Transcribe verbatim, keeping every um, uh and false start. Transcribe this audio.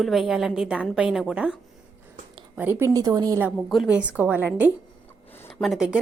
వేయాలండి. దానిపైన కూడా వరిపిండితోని ఇలా ముగ్గులు వేసుకోవాలండి. మన దగ్గర.